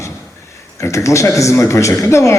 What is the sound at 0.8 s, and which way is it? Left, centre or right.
A man's voice, left.